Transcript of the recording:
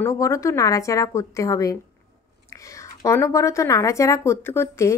অনবরত নাড়াচাড়া করতে হবে। অনবরত নাড়াচাড়া করতে করতে